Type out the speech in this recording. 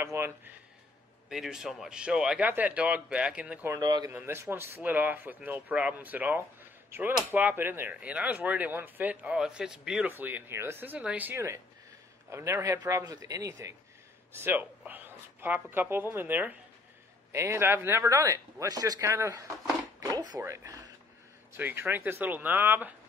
One. They do so much. So I got that dog back in the Corndog, and then this one slid off with no problems at all. So we're going to plop it in there. And I was worried it wouldn't fit. Oh, it fits beautifully in here. This is a nice unit. I've never had problems with anything. So let's pop a couple of them in there. And I've never done it. Let's just kind of go for it. So you crank this little knob.